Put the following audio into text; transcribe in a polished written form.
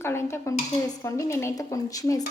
కావాలంటే కొంచెం వేసుకోండి, నేనైతే కొంచెం.